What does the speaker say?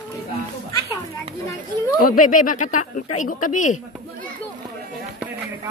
Ayaw lagi ng imo. Oh, bebe, makaigo ka, be.